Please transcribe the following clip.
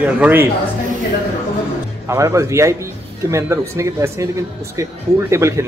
गरीब। हमारे पास VIP के में अंदर घुसने के पैसे हैं, लेकिन उसके पूल टेबल खेलने।